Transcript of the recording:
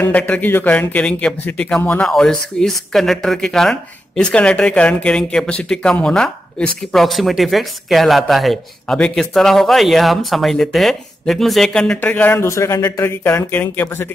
Conductor की जो current carrying capacity कम होना और इस कंडक्टर के कारण इस कंडक्टर की current carrying capacity कम होना इसकी प्रॉक्सिमिटी इफेक्ट्स कहलाता है। अब ये किस तरह होगा यह हम समझ लेते हैं। That means एक कंडक्टर के कारण दूसरे कंडक्टर की current carrying capacity.